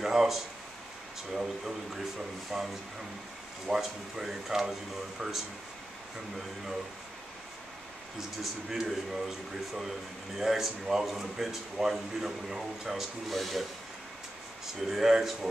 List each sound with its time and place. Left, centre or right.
0.0 s a sound: centre
1.3 s a man's voice: centre
8.4 s a man's voice: centre
14.8 s a man's voice: centre